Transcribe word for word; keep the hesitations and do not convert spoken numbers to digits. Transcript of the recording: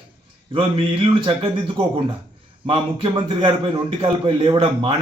ఈరోజు మీ ఇల్లును చక్కదిద్దుకోకుండా మా ముఖ్యమంత్రి గారిపై ఒంటికాలపై లేవడం మానే.